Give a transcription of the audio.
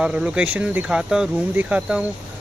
और लोकेशन दिखाता हूँ, रूम दिखाता हूँ।